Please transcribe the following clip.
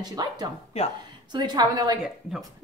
She liked them. Yeah. So they try one, they're like, Yeah, no.